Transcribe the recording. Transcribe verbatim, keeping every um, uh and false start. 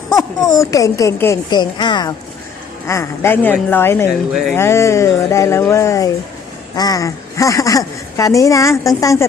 โหเก่งเก่งเก่งเก่งอ้าว อ่า ได้เงินร้อยหนึ่งเออ ได้แล้วเว้ย อ่า คราวนี้นะต้องตั้งส